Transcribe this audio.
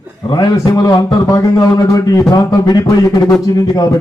రాయలసీమలో అంతర్భాగంగా ఉన్నటువంటి ఈ ప్రాంతం విడిపోయి ఇక్కడికి వచ్చింది కాబట్టి.